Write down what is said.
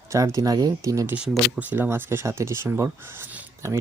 4 দিন আগে 3 ডিসেম্বর করছিলাম, আজকে 7 ডিসেম্বর। আমি।